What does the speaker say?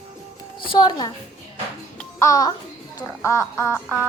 Sonra A, dur A, A, A.